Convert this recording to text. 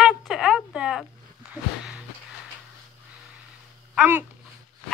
Had to add that. I'm.